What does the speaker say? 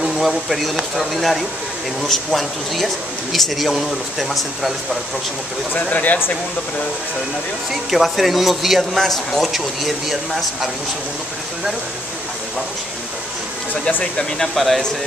Un nuevo periodo extraordinario en unos cuantos días y sería uno de los temas centrales para el próximo periodo. O sea, ¿entraría el segundo periodo extraordinario? Sí, que va a ser en unos días más, 8 o 10 días más, habrá un segundo periodo extraordinario. Ahí vamos. O sea, ya se dictamina para ese.